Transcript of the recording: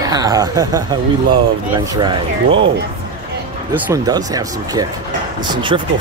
We love the Bench Ride. Whoa, this one does have some kick. The centrifugal